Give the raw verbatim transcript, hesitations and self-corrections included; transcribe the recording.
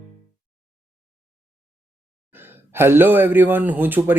Hello everyone, હું છું.